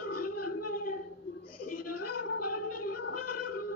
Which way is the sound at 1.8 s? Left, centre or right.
Left.